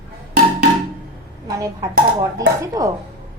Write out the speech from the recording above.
মানে ভাতটা গড় দিচ্ছি তো।